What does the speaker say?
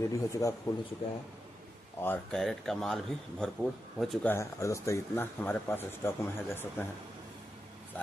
Ready हो चुका है, फुल हो चुका है और कैरेट का माल भी भरपूर हो चुका है। और दोस्तों इतना हमारे पास स्टॉक में है, देख सकते हैं।